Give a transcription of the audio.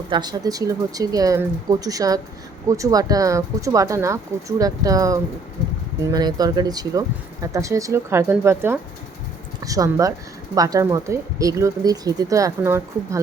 তার সাথে ছিল হচ্ছে কচু শাক, কচু বাটা, কচু বাটা না, কচুর একটা মানে তরকারি ছিল। আর তার সাথে ছিল খারকন পাতা সম্বার বাটার মতোই। এগুলো দিয়ে খেতে তো এখন আমার খুব ভালো।